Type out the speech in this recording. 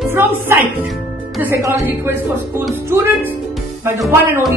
From Psyched, the psychology quiz for school students by the one and only